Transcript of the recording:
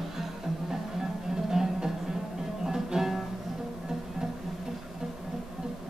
(no speech)